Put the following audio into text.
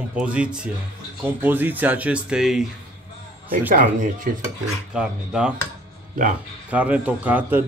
Compoziție. Compoziția acestei... E carne, ce să pun? Carne, da? Da. Carne tocată.